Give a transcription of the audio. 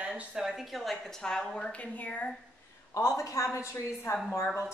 So I think you'll like the tile work in here. All the cabinetries have marble